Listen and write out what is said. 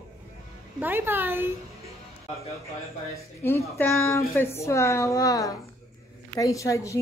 Bye, bye. Então, pessoal, ó, tá inchadinho.